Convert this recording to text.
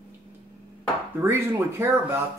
The reason we care about